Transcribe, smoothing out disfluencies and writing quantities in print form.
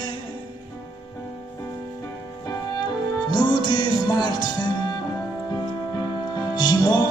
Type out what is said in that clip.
Nudy w martwym zimowym.